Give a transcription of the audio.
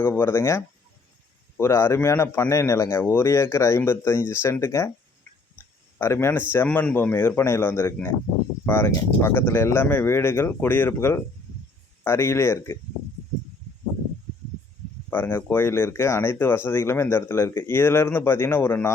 போகிறதுங்க ஒரு அருமையான பண்ணை நிலங்க. 1 ஏக்கர் 55 சென்ட்டுங்க. அருமையான செம்மண் பூமி விற்பனையில் வந்திருக்குங்க. பாருங்கள், பக்கத்தில் எல்லாமே வீடுகள், குடியிருப்புகள் அருகிலே இருக்குது. பாருங்கள், கோயில் இருக்குது, அனைத்து வசதிகளுமே இந்த இடத்துல இருக்குது. இதிலேருந்து பார்த்தீங்கன்னா ஒரு